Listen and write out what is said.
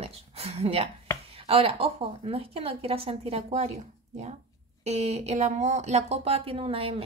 Eso, ¿ya? Ahora, ojo, no es que no quiera sentir Acuario, ¿ya? El amor, la copa tiene una M.